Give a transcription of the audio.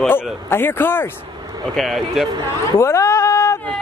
Oh, I hear cars. Okay, I definitely. What up?